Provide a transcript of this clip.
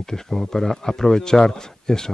Como para aprovechar eso.